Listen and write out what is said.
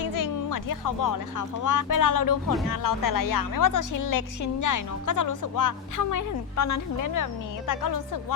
จริงๆ เหมือนที่เขาบอกเลยค่ะ เพราะว่าเวลาเราดูผลงานเราแต่ละอย่าง ไม่ว่าจะชิ้นเล็กชิ้นใหญ่เนาะก็จะรู้สึกว่าทำไมถึงตอนนั้นถึงเล่นแบบนี้ แต่ก็รู้สึกว่า